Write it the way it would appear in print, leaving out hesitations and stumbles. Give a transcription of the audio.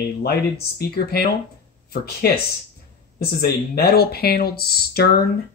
A lighted speaker panel for Kiss. This is a metal paneled Stern.